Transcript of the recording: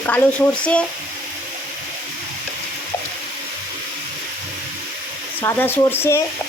কালো সর্ষে, সাদা সর্ষে।